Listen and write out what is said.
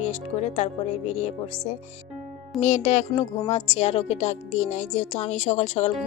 Rest করে তারপরে বেরিয়ে পড়ছে। মেয়েটা এখনও ঘুমাচ্ছে, আর ওকে ডাক দিই নাই, যেহেতু আমি সকাল সকাল।